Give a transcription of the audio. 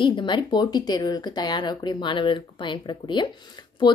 இந்த மாதிரி போட்டித் தேர்வுகளுக்கு தயாராகக்கூடிய மாணவர்களுக்கு பயன்படக்கூடிய.